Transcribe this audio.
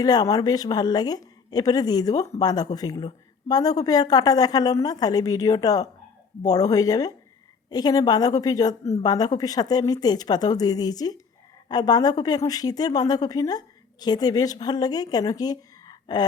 দিলে আমার বেশ ভাল লাগে। এরপরে দিয়ে দেবো বাঁধাকপিগুলো। বাঁধাকপি আর কাটা দেখালাম না, তাহলে ভিডিওটা বড় হয়ে যাবে। এখানে বাঁধাকপির সাথে আমি তেজপাতাও দিয়ে দিয়েছি। আর বাঁধাকপি এখন শীতের বাঁধাকপি না, খেতে বেশ ভালো লাগে, কেন কি।